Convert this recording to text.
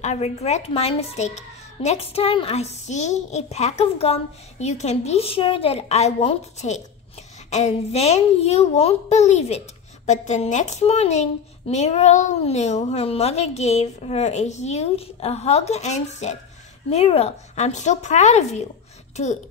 I regret my mistake. Next time I see a pack of gum, you can be sure that I won't take. And then you won't believe it. But the next morning, Mirial knew her mother gave her a hug and said, "Mirial, I'm so proud of you. To